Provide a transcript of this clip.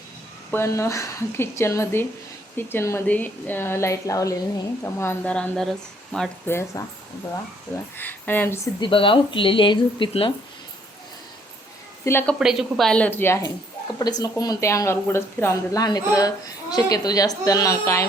पण किचनमध्ये लाईट लावलेली नाही, त्यामुळे अंधार अंधारच वाटतोय असा. बघा बघा. आणि आमची सिद्धी बघा उठलेली आहे झोपीतनं. तिला कपड्याची खूप ॲलर्जी आहे. कपडेच नको म्हणते, अंगावर उघडच फिरावून. लहान लेकरं शक्यतो जास्त त्यांना काय.